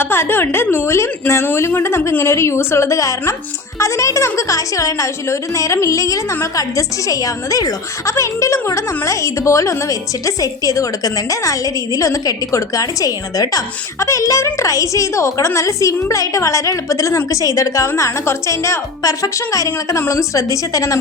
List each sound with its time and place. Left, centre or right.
0.0 s a woman's voice: left